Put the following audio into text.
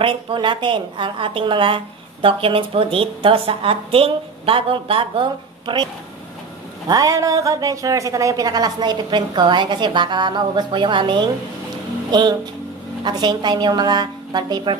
Print po natin ang ating mga documents po dito sa ating bagong-bagong print. Ayan mga ka-adventures, ito na yung pinakalas na ipiprint ko. Ayan kasi baka maubos po yung aming ink. At the same time yung mga bond paper.